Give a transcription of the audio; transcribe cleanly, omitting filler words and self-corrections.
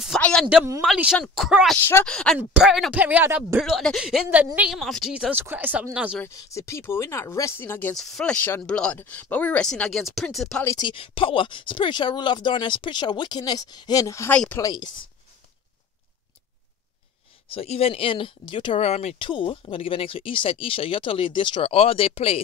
Fire and demolish and crush and burn up every other blood in the name of Jesus Christ of Nazareth. See, people, we're not wrestling against flesh and blood, but we're wrestling against principality, power, spiritual rule of darkness, spiritual wickedness in high place. So even in Deuteronomy 2, I'm going to give an extra. He said, he shall utterly destroy all their place.